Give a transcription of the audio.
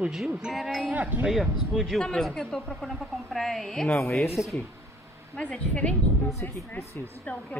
Explodiu aqui? Peraí. Aí, ó, explodiu o cano. Tá, mas o que eu tô procurando pra comprar é esse? Não, é esse aqui. Mas é diferente, então, esse aqui que né? precisa. Então, o que eu